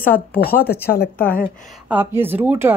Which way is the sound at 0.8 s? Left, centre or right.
Left.